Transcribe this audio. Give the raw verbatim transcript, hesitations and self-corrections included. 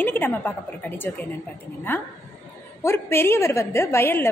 இன்னைக்கு நம்ம பார்க்க போகிற கடிஜோக்கு என்னன்னு பார்த்தீங்கன்னா, ஒரு பெரியவர் வந்து வயலில்.